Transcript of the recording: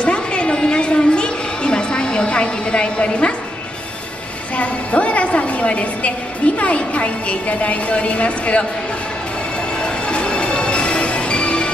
3名の皆さんに今サインを書いていただいております。さあ、ドアラさんにはですね、2枚書いていただいておりますけど。